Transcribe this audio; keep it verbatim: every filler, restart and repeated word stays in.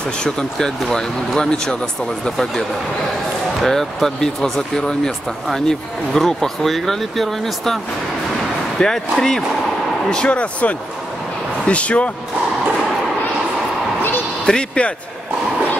Со счетом пять два. Ему два мяча досталось до победы. Это битва за первое место. Они в группах выиграли первое место. пять три. Еще раз, Сонь. Еще. три пять.